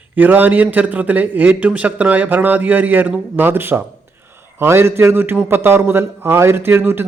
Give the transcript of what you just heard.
Iranian ചരിത്രത്തിലെ ഏറ്റവും ശക്തനായ ഭരണാധികാരിയായിരുന്നു നാദിർ ഷാ. 1736 മുതൽ 1700.